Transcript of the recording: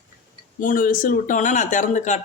3 whistle விட்டோன்னா நான் திறந்து காட்டுறேன்.